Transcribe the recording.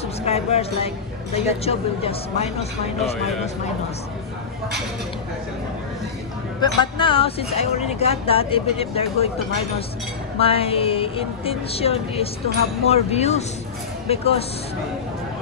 Subscribers, like the YouTube will just minus, minus, minus, minus. But now, since I already got that, even if they're going to minus, my intention is to have more views because